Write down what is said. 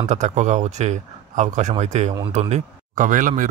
అంత తక్కువగా వచ్చే అవకాశం అయితే ఉంటుంది. ఒకవేళ మీరు